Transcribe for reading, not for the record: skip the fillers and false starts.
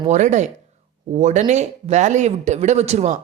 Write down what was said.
முரடன், உடனே வேலையை விட வச்சிருவான்.